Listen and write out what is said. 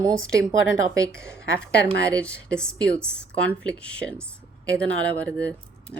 Most important topic, after marriage disputes, conflicts எதனால் வருது?